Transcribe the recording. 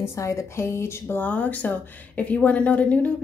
Inside the Page blog. So if you want to know the new